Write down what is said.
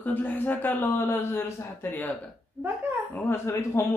ክትልሕሰካ ኣለዋ ዋላ እዚ ርስሓት ተሪኣ በቃ። በቃ። እዋ ሰበይቲ ከምኡ።